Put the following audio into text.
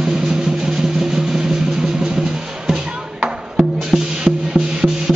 (no speech)